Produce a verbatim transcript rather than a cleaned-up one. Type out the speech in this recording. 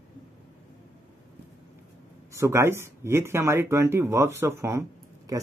So guys, ये थी हमारी twenty verbs of form.